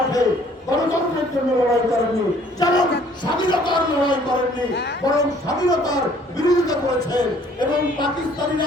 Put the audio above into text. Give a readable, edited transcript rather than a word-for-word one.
গণতন্ত্রের জন্য লড়াই করেননি, যেমন স্বাধীনতার লড়াই করেননি, বরং স্বাধীনতার বিরোধিতা করেছেন এবং পাকিস্তানিরা।